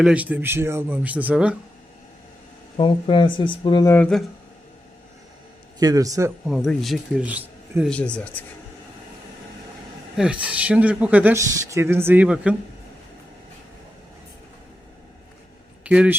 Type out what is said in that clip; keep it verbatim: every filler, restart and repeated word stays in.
Beleş de bir şey almamıştı sabah. Pamuk Prenses buralarda. Gelirse ona da yiyecek vereceğiz, vereceğiz artık. Evet, şimdilik bu kadar. Kendinize iyi bakın. Görüşürüz.